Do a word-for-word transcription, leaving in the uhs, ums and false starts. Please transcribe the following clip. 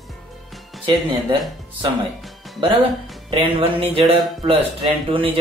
છેદની અંદર સમય, બરાબર? ટ્રેન વન ની ઝડપ plus train two ની.